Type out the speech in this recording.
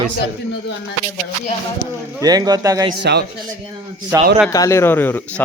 ತಿನ್ನೋದು ಅನ್ನನೇ ಬಡವ. ಏನ್ ಗೊತ್ತಾ ಗೈಸ್, 1000 ಕಾಲಿರೋರು ಇವರು.